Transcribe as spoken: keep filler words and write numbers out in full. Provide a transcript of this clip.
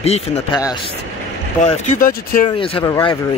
Beef in the past. But if two vegetarians have a rivalry,